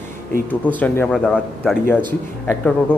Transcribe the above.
এই টোটো স্ট্যান্ডে আমরা দাঁড়িয়ে আছি। একটা টোটো।